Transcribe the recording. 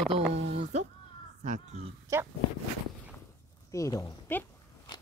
どうぞ、さきちゃん。ペロペロ。